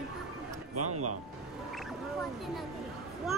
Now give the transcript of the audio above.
ワンワン。こうやって投げる。